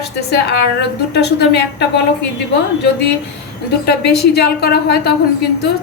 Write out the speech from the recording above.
আসতেছে। আর দুধটা শুধু আমি একটা বলকই দিব। যদি দুধটা বেশি জাল করা হয় তখন কিন্তু